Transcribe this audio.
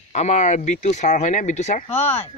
আমাৰ B2 sir হয়নে? B2 sir? হয়।